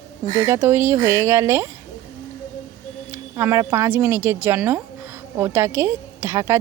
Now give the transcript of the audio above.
ডোটা তৈরি হয়ে গেলে আমরা 5 মিনিটের জন্য ওটাকে ঢাকা।